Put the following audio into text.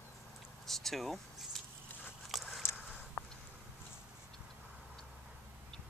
It's two.